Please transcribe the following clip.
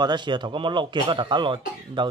Tab sis thaum koj muab lauj kiag koj rov qab los daws.